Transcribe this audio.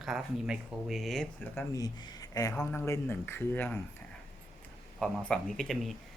ครับ มีไมโครเวฟแล้วก็มีแอร์ห้องนั่งเล่นหนึ่งเครื่อง พอมาฝั่งนี้ก็จะมี